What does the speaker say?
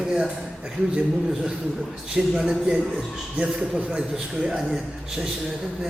Jak ludzie mówią, że chcą siedmioletnie dziecko posłać do szkoły, a nie sześcioletnie, to